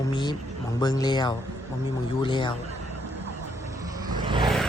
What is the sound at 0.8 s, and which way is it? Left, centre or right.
A man's voice, centre.